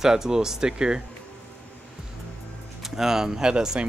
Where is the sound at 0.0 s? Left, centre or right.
Centre.